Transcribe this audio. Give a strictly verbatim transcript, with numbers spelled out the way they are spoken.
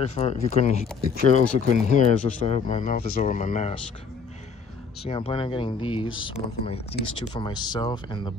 If you couldn't, if you also couldn't hear, it's just that my mouth is over my mask. So yeah, I'm planning on getting these, one for my, these two for myself, and the